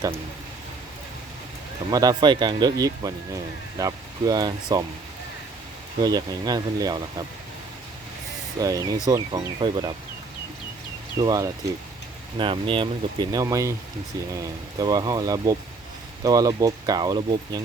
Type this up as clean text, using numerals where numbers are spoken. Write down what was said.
กัน ก็มาดับไฟกลางดึกอีกบัดนี้ดับเพื่อซ่อม เพื่ออยากให้งานเพิ่นแล้วล่ะครับ ในโซนของไฟประดับ คือว่าล่ะถูกน้ำแหน่มันก็เป็นแนวใหม่จั่งซี้แต่ว่าระบบกาวระบบหยัง